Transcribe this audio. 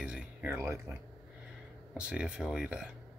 Here lately. Let's see if he'll eat a